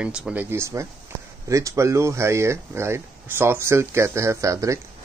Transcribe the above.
Prints मिलेगी इसमें। Rich पल्लू है ये, right. Soft silk कहते हैं फैब्रिक।